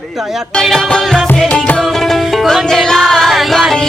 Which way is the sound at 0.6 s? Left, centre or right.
Centre.